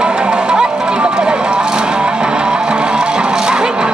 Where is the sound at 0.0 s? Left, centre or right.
Right.